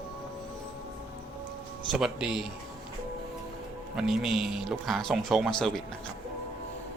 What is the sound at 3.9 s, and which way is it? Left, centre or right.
Speech, centre.